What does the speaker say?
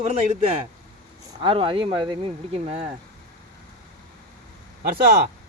அப்புறம் தான் இழுத்தேன். ஆர்வம் அதிகமாக மீன் பிடிக்கணுமே. வர்ஷா.